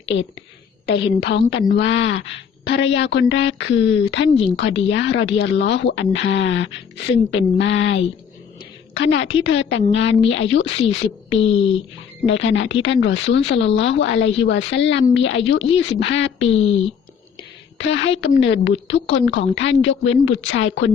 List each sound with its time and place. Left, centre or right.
1.2 s a woman's voice: left
17.7 s a woman's voice: left